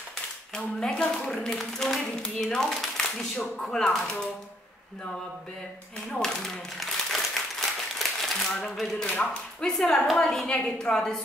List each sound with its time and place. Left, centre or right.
0.6 s speech: centre
6.1 s speech: centre
8.0 s a sound: centre
9.0 s speech: left
9.7 s a woman's voice: centre